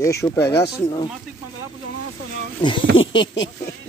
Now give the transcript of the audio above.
Deixa eu pegar, senão. Tem que mandar lá pro Jornal Nacional.